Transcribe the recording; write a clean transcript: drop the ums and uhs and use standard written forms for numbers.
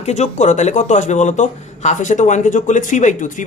কে যোগ করো, তাহলে কত আসবে বলো তো? হাফের সাথে ওয়ানকে যোগ করলে 3/2, 3।